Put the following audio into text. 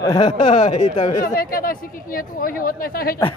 Aí, tá vendo? Quer dar 5.500 hoje, o outro nessa rede.